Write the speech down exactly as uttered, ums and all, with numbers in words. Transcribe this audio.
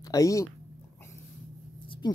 Aí,